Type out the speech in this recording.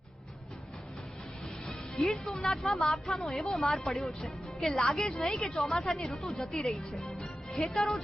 ગીર સોમનાથમાં માવઠાનો એવો માર પડ્યો છે કે લાગે જ નહીં કે ચોમાસાની ઋતુ જતી રહી છે. ખેતરો.